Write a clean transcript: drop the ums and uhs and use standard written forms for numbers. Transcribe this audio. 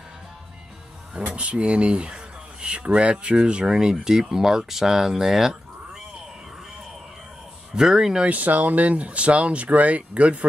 I don't see any scratches or any deep marks on that. Very nice sounding. Sounds great. Good for